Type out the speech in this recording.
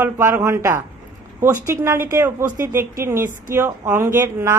পার ঘন্টা। পৌষ্টিক নালীতে উপস্থিত একটি নিষ্ক্রিয় অঙ্গের নাম।